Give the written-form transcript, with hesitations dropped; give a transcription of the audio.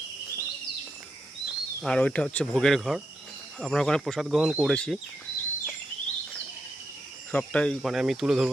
আর ওইটা হচ্ছে ভোগের ঘর। আমরা ওখানে প্রসাদ গ্রহণ করেছি, সবটাই মানে আমি তুলে ধরবো।